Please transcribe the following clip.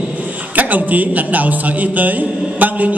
Các đồng chí lãnh đạo Sở Y tế, Ban liên.